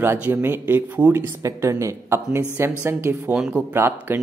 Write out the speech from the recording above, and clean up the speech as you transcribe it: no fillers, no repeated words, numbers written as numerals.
राज्य में एक फूड इंस्पेक्टर ने अपने सैमसंग के फोन को प्राप्त करने।